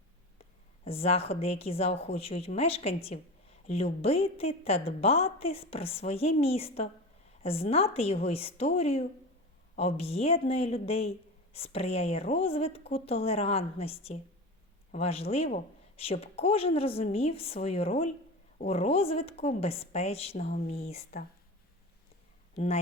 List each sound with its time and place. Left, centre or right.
0.9 s a woman's voice: left
22.5 s a woman's voice: left